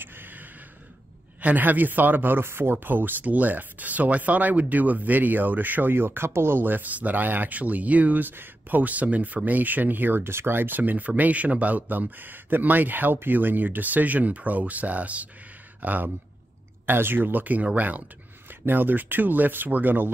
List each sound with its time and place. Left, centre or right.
0.0 s gasp: right
1.4 s speech: right